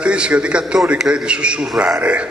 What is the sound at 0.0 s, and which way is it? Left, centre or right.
A man's voice, centre.